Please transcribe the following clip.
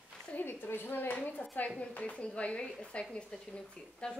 Сергій Вікторович, Галина Єреміца, сайт 0372UA, сайт міста Чернівці. Та.